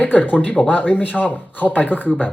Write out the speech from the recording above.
ถ้าเกิดคนที่บอกว่าเอ้ยไม่ชอบเข้าไปก็คือแบบ